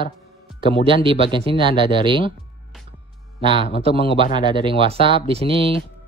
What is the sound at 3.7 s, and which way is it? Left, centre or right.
Speech, centre.